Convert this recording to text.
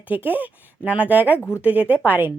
থেকে নানা জায়গায় ঘুরতে যেতে পারেন।